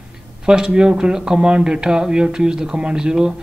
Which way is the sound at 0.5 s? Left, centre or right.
Centre.